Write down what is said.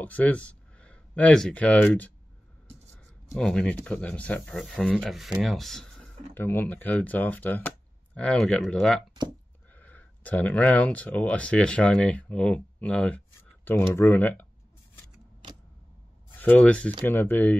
Boxes. There's your code. Oh, we need to put them separate from everything else. Don't want the codes after. And we get rid of that. Turn it round. Oh, I see a shiny. Oh, no. Don't want to ruin it. I feel this is going to be